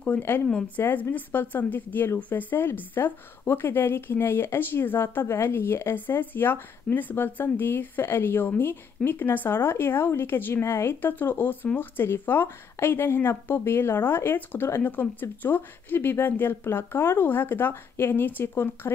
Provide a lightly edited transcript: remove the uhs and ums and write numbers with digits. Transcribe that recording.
الممتاز. بالنسبة للتنظيف ديالو فسهل بزاف، وكذلك هنايا أجهزة طبعا اللي هي أساسية بالنسبة للتنظيف اليومي، مكنسة رائعة واللي كتجي مع عده رؤوس مختلفة. أيضا هنا poubelle رائع تقدروا انكم تثبتوه في البيبان ديال البلاكار، وهكذا يعني تيكون قريب.